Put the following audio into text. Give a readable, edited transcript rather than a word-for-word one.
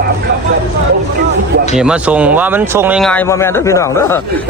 นี่มาส่งว่ามันส่งง่ายๆ บ่แม่นเด้อพี่น้องเด้อ